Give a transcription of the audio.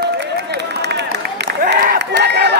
पुढे.